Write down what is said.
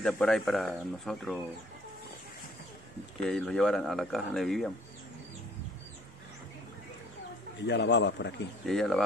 Por ahí para nosotros que los llevaran a la casa donde vivíamos. Ella lavaba por aquí. Y ella lavaba.